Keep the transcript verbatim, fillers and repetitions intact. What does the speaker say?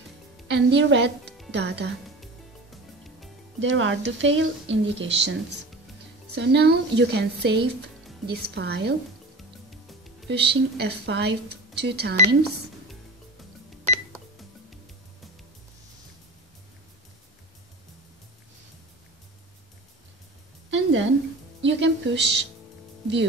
And the red data. There are the fail indications. So now you can save this file, pushing F five two times, and then you can push view.